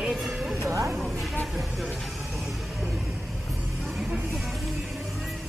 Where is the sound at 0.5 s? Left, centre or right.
Right.